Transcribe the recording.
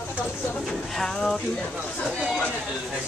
How do